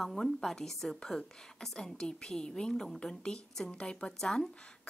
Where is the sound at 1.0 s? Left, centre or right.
Centre.